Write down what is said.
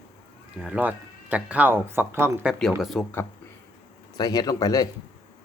เนี่ย รอจักคราวฟักทองแป๊บเดียวก็สุกครับ ใส่เห็ดลงไปเลย